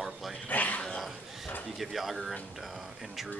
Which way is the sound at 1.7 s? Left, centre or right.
Centre.